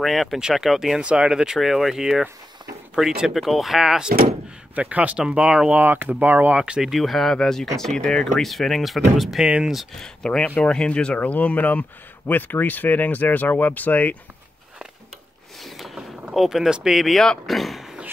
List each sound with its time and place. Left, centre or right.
0.0 s speech: centre
1.0 s speech: right
1.6 s speech: centre
4.7 s speech: right
5.7 s speech: right
6.5 s speech: centre
6.9 s speech: centre
8.4 s speech: centre
9.4 s speech: centre
9.9 s speech: centre
11.1 s speech: left
15.6 s boat: centre
16.3 s speech: centre
17.0 s speech: centre